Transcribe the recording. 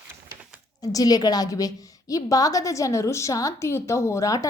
ಜಿಲ್ಲೆಗಳಾಗಿವೆ. ಈ ಭಾಗದ ಜನರು ಶಾಂತಿಯುತ ಹೋರಾಟ.